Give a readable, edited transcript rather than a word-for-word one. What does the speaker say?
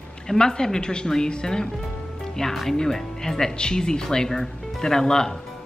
It must have nutritional yeast in it. Yeah, I knew it. It has that cheesy flavor that I love.